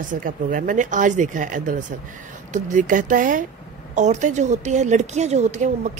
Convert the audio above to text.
असर का प्रोग्राम मैंने आज देखा है अदल असर, तो कहता है औरतें जो होती हैं, लड़कियां जो होती हैं, वो मक्खी।